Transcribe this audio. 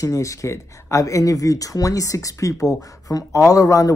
Teenage Kid. I've interviewed 26 people from all around the